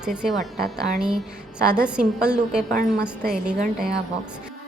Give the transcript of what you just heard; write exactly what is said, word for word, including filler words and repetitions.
वाटतात आणि साधं सिम्पल लुक आहे, पण मस्त एलिगंट आहे हा बॉक्स.